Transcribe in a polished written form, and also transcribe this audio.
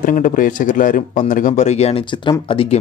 ചിത്രം കണ്ട പ്രേക്ഷകരെല്ലാവരും ഒന്നടങ്കം പറയുകയാണ് ചിത്രം.